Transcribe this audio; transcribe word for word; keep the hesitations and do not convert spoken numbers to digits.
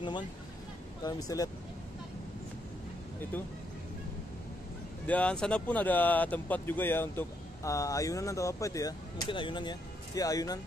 Teman-teman, kalian bisa lihat itu. Dan sana pun ada tempat juga ya untuk uh, ayunan atau apa itu ya. Mungkin ayunan ya. Ya, ayunan.